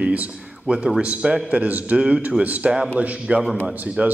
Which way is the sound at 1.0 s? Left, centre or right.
Right.